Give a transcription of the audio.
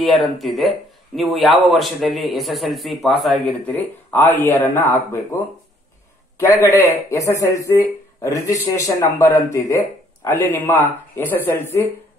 Year ಅಂತಿದೆ. ನೀವು ಯಾವ ವರ್ಷದಲ್ಲಿ SSLC pass ಆಗಿರ್ತೀರಿ, ಆ ಇಯರ್ ಅನ್ನ ಹಾಕಬೇಕು. ಕೆಳಗಡೆ SSLC registration number ಅಂತಿದೆ. ಅಲ್ಲಿ ನಿಮ್ಮ SSLC.